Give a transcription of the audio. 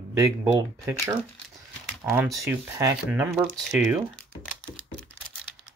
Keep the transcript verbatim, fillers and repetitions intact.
Big, bold picture. On to pack number two.